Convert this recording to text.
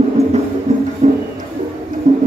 (no speech)